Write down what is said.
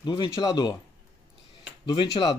Do ventilador. Do ventilador.